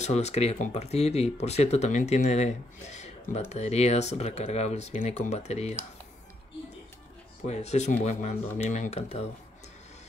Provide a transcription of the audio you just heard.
Eso los quería compartir. Y por cierto, también tiene baterías recargables, viene con batería. Pues es un buen mando, a mí me ha encantado.